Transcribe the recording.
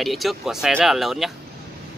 Đĩa trước của xe rất là lớn nhá.